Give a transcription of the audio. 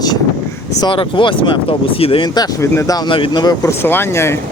48 автобус їде. Він теж віднедавна відновив курсування.